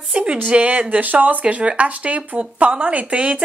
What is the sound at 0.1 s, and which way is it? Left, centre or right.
Speech, right.